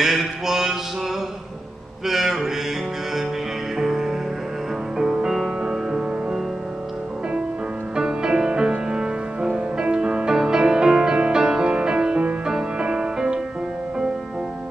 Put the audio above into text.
It was a very good year.